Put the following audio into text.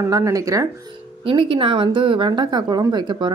பண்ணலான்னு நினைக்கிறேன். இன்றைக்கி நான் வந்து வெண்டைக்காய் குழம்பு வைக்க போகிறேன்.